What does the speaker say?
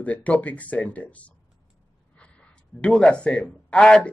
The topic sentence. Do the same. Add